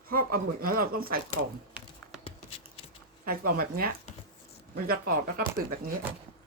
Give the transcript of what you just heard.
ทอดปลาหมึกแล้วเราต้องใส่กล่อง ใส่กล่องแบบเนี้ย มันจะกรอบแล้วก็ปิดแบบนี้